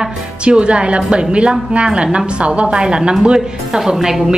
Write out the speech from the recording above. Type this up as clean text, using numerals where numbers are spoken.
Chiều dài là 75, ngang là 56 và vai là 50. Sản phẩm này của mình.